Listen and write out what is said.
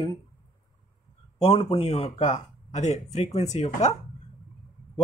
పౌనఃపున్యం యొక్క అదే ఫ్రీక్వెన్సీ యొక్క.